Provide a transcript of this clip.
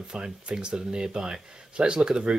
Find things that are nearby. So let's look at the route.